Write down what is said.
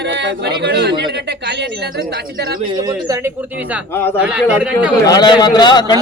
ಮರಿಗಳು 12 ಗಂಟೆ ಖಾಲಿ ಏನಿಲ್ಲ ಅಂದ್ರೆ ತಹಸೀಲ್ದಾರ್ ಆಫೀಸ್ಗೆ ಬಂದು ಧರಣಿ ಕೂರ್ತೀವಿ ಸರ್. ನಾಳೆ ಮಾತ್ರ.